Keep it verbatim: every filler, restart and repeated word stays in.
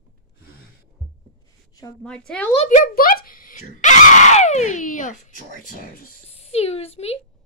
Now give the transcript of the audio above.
Shove my tail up your butt! Hey! Choices. Excuse me.